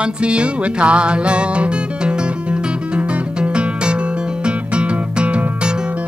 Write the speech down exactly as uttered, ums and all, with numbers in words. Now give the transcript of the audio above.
See you at all. Oh.